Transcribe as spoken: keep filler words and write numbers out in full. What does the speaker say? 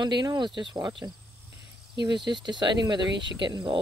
Dino was just watching. He was just deciding whether he should get involved.